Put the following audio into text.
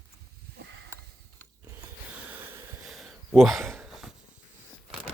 О.